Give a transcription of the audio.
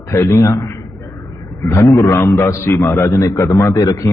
تھیلیاں دھن گرو رام داس جی مہاراج نے قدماں تے رکھیاں۔